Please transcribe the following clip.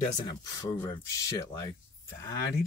Doesn't approve of shit like that. He